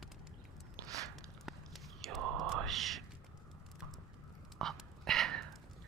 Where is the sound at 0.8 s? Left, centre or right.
Right.